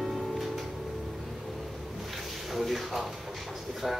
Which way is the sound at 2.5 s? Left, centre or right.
Centre.